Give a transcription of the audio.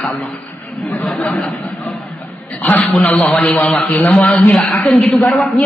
Allah. Hasbunallah wa ni'mal wakil. Moal nyilakakeun kitu garwa.